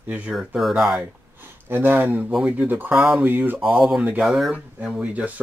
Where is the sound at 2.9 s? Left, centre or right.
Centre.